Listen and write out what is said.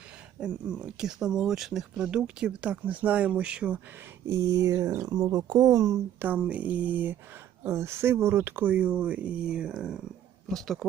Кисломолочних продуктів. Так, ми знаємо, що і молоком, там, і сивороткою, і простоквашею.